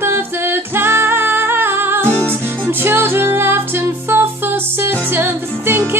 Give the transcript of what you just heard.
Above the clouds, and children laughed and fought for certain, for thinking.